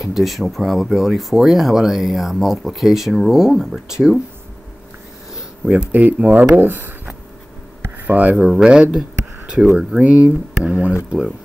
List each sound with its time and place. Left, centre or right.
0.0 s speech: centre
5.7 s speech: right
8.0 s speech: right
8.5 s speech: centre
9.9 s speech: right